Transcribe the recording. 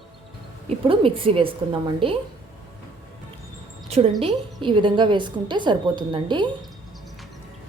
ఇప్పుడు మిక్సీ వేసుకుందామండి. చూడండి, ఈ విధంగా వేసుకుంటే సరిపోతుందండి.